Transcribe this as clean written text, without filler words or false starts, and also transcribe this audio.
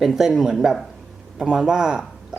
เป็นเส้นเหมือนแบบประมาณว่า